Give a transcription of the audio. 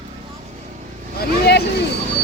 ही वेगळी.